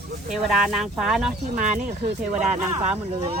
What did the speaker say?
เทวดานางฟ้าเนาะที่มานี่ก็คือเทวดานางฟ้าหมดเลย